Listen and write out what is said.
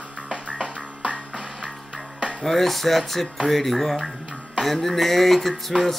Oh, you're such a pretty one, and the naked thrills.